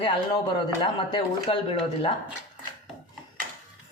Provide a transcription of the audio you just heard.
ಅಲ್ಲಿ ನೋವು ಬರೋದಿಲ್ಲ ಮತ್ತು ಉಳ್ಕಲ್ ಬೀಳೋದಿಲ್ಲ.